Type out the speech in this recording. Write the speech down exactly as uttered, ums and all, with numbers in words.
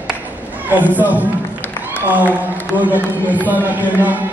Kazi safi. Uh, God akubless sana tena.